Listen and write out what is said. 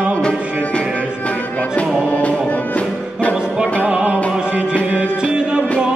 Się wierzby płaczące, rozpłakała się dziewczyna w.